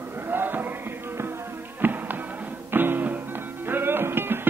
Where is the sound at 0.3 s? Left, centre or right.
Right.